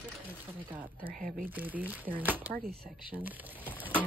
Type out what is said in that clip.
That's what I got. They're heavy duty. They're in the party section.